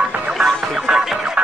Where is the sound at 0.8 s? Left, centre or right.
Right.